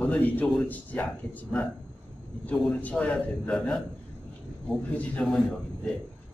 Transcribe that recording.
저는 이쪽으로 치지 않겠지만 이쪽으로 쳐야 된다면 목표 지점은 여기인데.